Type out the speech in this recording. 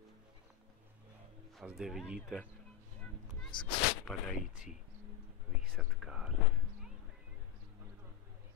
A zde vidíte padající výsadkáře.